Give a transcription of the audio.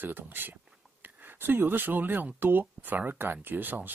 这个东西。所以有的时候量多，反而感觉上。